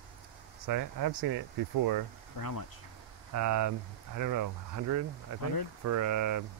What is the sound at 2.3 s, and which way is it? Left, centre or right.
Speech, left.